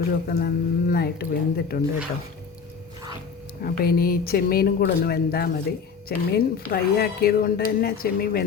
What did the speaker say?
ഒക്കെ നന്നായിട്ട് വെന്തിട്ടുണ്ട് കേട്ടോ. അപ്പോൾ ഇനി ചെമ്മീനും കൂടെ ഒന്ന് വെന്താൽ മതി. ചെമ്മീൻ ഫ്രൈ ആക്കിയത് കൊണ്ട് തന്നെ ചെമ്മീൻ.